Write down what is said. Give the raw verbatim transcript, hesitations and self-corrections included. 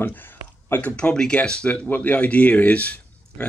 I could probably guess that what the idea is.